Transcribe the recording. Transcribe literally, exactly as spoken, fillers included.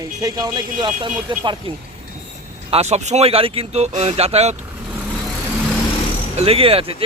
সেই কারণে কিন্তু রাস্তার মধ্যে পার্কিং, আর সবসময় গাড়ি কিন্তু আহ, যাতায়াত লেগে আছে।